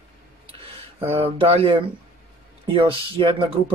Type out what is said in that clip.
Dalje, još jedna grupa.